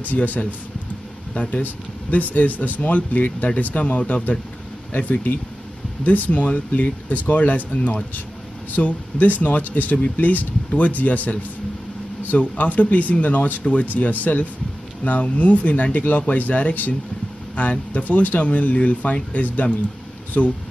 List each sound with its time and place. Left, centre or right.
0.1 s speech: left
1.3 s speech: left
1.6 s speech: left